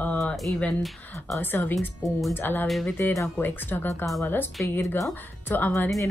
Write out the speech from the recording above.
Even serving spoons, అలా ఏవైతే నాకు ఎక్స్ట్రాగా కావాలో స్పేర్గా, సో అవన్నీ నేను.